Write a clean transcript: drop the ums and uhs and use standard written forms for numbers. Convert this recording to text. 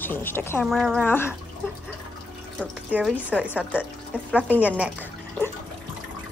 Change the camera around. Look, they're really so excited. They're fluffing their neck.